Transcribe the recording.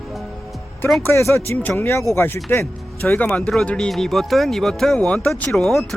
트렁크에서 짐 정리하고 가실 땐 저희가 만들어드린 이 버튼 원터치로.